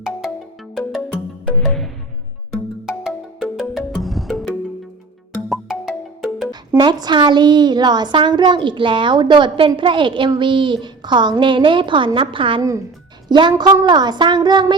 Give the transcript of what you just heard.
แน็กชาลีหล่อสร้างเรื่องอีกแล้ว โดดเป็นพระเอก MV ของเนเน่พรณพันธ์ยังคงหล่อสร้างเรื่องไม่